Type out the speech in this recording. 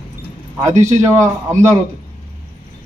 आधीचे जेव्हा आमदार होते.